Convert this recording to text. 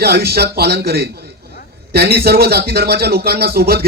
आयुष्यात पालन करेन. त्यांनी सर्व जाती धर्माच्या लोकांना सोबत.